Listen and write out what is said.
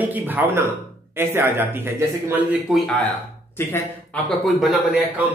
की भावना ऐसे आ जाती है, जैसे कि मान लीजिए कोई आया, ठीक है, आपका कोई बना बनाया काम।